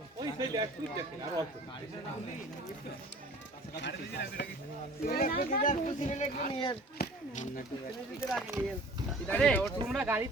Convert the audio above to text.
তোমরা গাড়ি।